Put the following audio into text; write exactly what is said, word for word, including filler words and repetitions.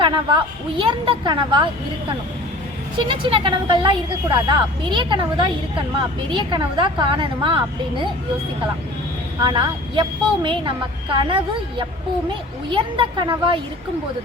கனவா, உயர்ந்த கனவா இருக்கணும். சின்ன சின்ன கனவுகள்லாம் இருக்கக்கூடாதா? பெரிய கனவு தான் இருக்கணுமா? பெரிய கனவு தான் காணணுமா அப்படின்னு யோசிக்கலாம். ஆனா எப்பவுமே நம்ம கனவு எப்பவுமே உயர்ந்த கனவா இருக்கும்போது.